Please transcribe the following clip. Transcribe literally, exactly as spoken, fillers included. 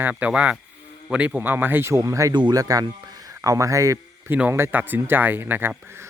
ครับ แต่ว่า วันนี้ผมเอามาให้ชมให้ดูแล้วกัน เอามาให้พี่น้องได้ตัดสินใจนะครับ